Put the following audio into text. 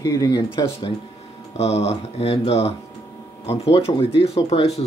Heating and testing. Unfortunately, diesel prices